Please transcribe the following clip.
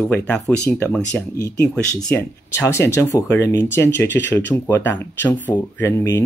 伟大复兴的梦想一定会实现。朝鲜政府和人民坚决支持中国党、政府、人民。